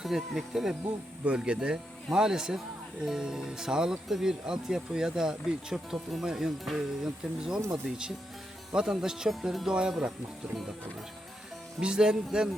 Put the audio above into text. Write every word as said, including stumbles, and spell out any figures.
Etmekte ve bu bölgede maalesef e, sağlıklı bir altyapı ya da bir çöp toplama yön- e, yöntemimiz olmadığı için vatandaş çöpleri doğaya bırakmak durumunda kalıyor. Bizlerden.